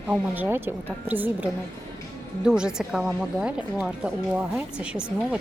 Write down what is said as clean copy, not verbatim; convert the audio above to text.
А у манжеті отак призібрано. Дуже цікава модель, варта уваги. Це щось нове.